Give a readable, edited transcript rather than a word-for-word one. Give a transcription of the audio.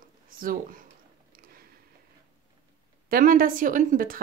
So. Wenn man das hier unten betrachtet,